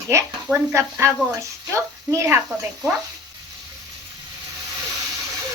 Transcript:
1 cup ಆಗುವಷ್ಟು ನೀರು ಹಾಕೋಬೇಕು.